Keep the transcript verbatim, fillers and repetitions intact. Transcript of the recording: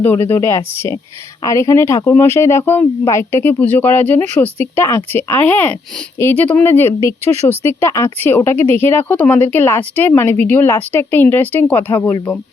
দৌড়ে দৌড়ে আসছে। আর এখানে ঠাকুরমশাই দেখো বাইকটাকে পুজো করার জন্য স্বস্তিকটা আঁকছে। আর হ্যাঁ, এই যে তোমরা যে দেখছো স্বস্তিকটা আঁকছে, ওটাকে দেখে রাখো, তোমাদেরকে লাস্টে মানে ভিডিও লাস্টে একটা ইন্টারেস্টিং কথা বলবো।